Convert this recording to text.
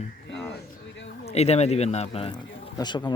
এই দামে দিবেন না আপনারা। দর্শক, আমরা।